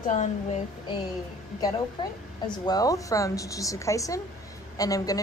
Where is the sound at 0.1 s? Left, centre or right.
Left.